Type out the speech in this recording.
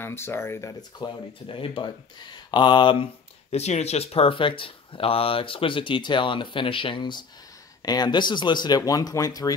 I'm sorry that it's cloudy today, but this unit's just perfect. Exquisite detail on the finishings. And this is listed at 1.3